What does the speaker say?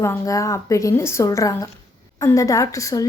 அப்படின்னு சொல்கிறாங்க. அந்த டாக்டர் சொல்லி.